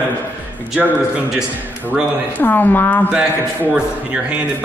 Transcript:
Your juggler's gonna just run it back and forth in your hand. And